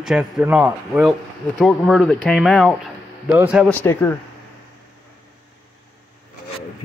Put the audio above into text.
Chance they're not. Well, the torque converter that came out does have a sticker. If